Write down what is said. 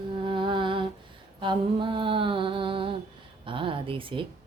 అమ్మా ఆదిశక్తి.